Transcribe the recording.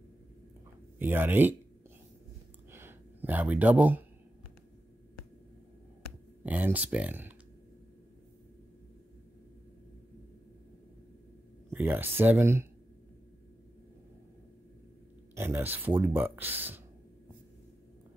We got 8. Now we double and spin. We got 7, and that's 40 bucks.